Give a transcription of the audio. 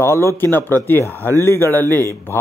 ತಾಲೂಕಿನ ಪ್ರತಿ ಹಳ್ಳಿಗಳಲ್ಲಿ.